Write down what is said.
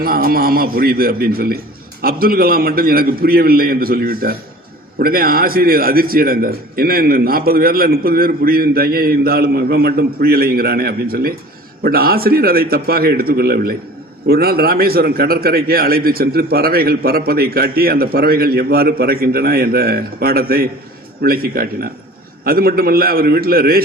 ஆமாம் ஆமாம் புரியுது அப்படின்னு சொல்லி. அப்துல் கலாம் மட்டும் எனக்கு புரியவில்லை என்று சொல்லிவிட்டார். உடனே ஆசிரியர் அதிர்ச்சி அடைந்தார். என்ன இன்னும் 40 பேரில் 30 பேர் புரியுதுன்றாங்க, இந்த ஆள் இவன் மட்டும் புரியலைங்கிறானே அப்படின்னு சொல்லி. பட் ஆசிரியர் அதை தப்பாக எடுத்துக்கொள்ளவில்லை. ஒரு நாள் ராமேஸ்வரம் கடற்கரைக்கே அழைத்து சென்று பறவைகள் பறப்பதை காட்டி அந்த பறவைகள் எவ்வாறு பறக்கின்றன என்ற பாடத்தை விளக்கி காட்டினார். அது மட்டுமல்ல, அவர் வீட்டில்.